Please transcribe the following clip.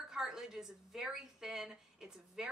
Cartilage is very thin, it's very